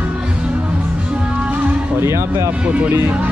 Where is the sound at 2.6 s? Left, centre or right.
Right.